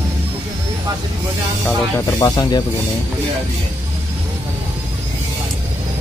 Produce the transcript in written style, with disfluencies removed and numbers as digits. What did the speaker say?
Kalau udah terpasang dia begini.